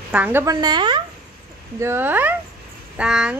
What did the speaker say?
தங்க பண்ண ஜோ. தங்க.